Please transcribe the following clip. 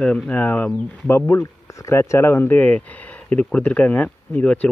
Bubble ஸ்க்ராட்சால் வந்து இது கொடுத்துருக்காங்க. இது வச்சு.